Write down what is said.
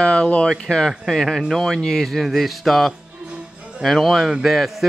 Like 9 years into this stuff, and I am about